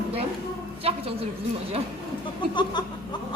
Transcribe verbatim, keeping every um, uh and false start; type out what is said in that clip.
네? 치약기 정수리 무슨 맛이야?